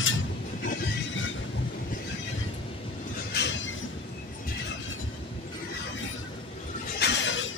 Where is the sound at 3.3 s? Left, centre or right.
Left.